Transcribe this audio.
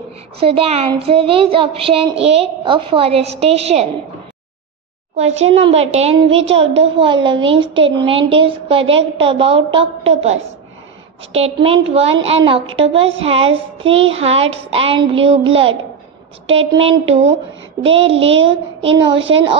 So the answer is option A, afforestation. Question number 10. Which of the following statement is correct about octopus? Statement 1. An octopus has 3 hearts and blue blood. Statement 2. They live in ocean.